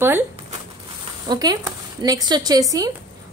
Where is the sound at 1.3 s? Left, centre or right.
Centre.